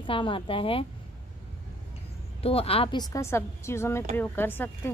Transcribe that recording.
काम आता है। तो आप इसका सब चीज़ों में प्रयोग कर सकते।